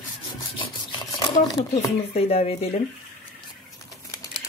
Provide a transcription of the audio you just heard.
Kabartma tozumuzu da ilave edelim.